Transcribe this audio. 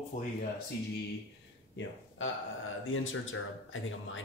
Hopefully CGE, you know, the inserts are, I think, a minor.